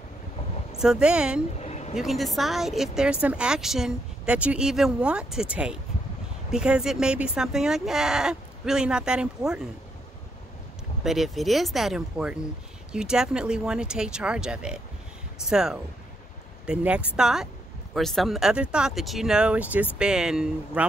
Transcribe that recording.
So then you can decide if there's some action that you even want to take, because it may be something like, nah, really not that important. But if it is that important, you definitely want to take charge of it. So the next thought, or some other thought that you know has just been